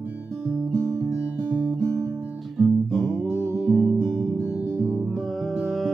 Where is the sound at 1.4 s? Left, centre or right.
Right.